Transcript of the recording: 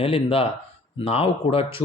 ಮೇಲಿಂದ ನಾವು ಕೂಡ.